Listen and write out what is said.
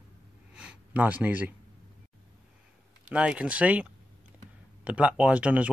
Nice and easy. Now you can see the black wire's done as well.